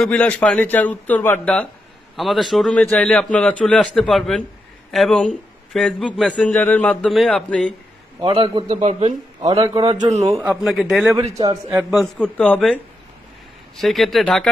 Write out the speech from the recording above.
বিলাস furniture উত্তর বাড্ডা, আমাদের শোরুমে চাইলে আপনারা চলে আসতে পারবেন এবং ফেসবুক মেসেঞ্জারের মাধ্যমে আপনি অর্ডার করতে পারবেন। অর্ডার করার জন্য আপনাকে delivery charge advance করতে হবে। সেক্ষেত্রে ঢাকা।